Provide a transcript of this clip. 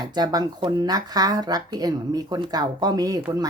จะบางคนนะคะ รักพี่เอ็นมีคนเก่าก็มีคนใหม่